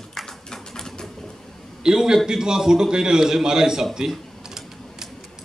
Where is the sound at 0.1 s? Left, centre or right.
Centre.